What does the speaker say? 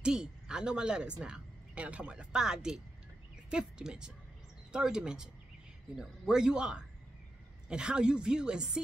D. I know my letters now. And I'm talking about the 5D, the fifth dimension, third dimension, you know, where you are and how you view and see.